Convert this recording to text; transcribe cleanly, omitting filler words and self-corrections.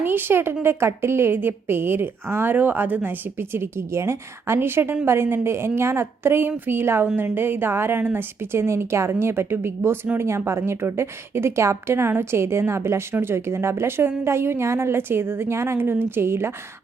അനീഷ് ഏട്ടന്റെ കട്ടിൽ എഴുതിയ പേര് ആരോ അത് നശിപ്പിച്ചിരിക്കുകയാണ്. അനീഷ് ഏട്ടൻ പറയുന്നുണ്ട്, ഞാൻ അത്രയും ഫീൽ ആവുന്നുണ്ട്, ഇതാരാണ് നശിപ്പിച്ചതെന്ന് എനിക്ക് അറിഞ്ഞേ പറ്റൂ. ബിഗ് ബോസിനോട് ഞാൻ പറഞ്ഞിട്ടുണ്ട്, ഇത് ക്യാപ്റ്റനാണോ ചെയ്തതെന്ന് അഭിലാഷിനോട് ചോദിക്കുന്നുണ്ട്. അഭിലാഷ് പറയുന്നുണ്ട്, അയ്യോ ഞാനല്ല ചെയ്തത്, ഞാൻ അങ്ങനെയൊന്നും ചെയ്യില്ല.